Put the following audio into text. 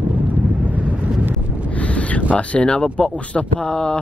I see another bottle stopper.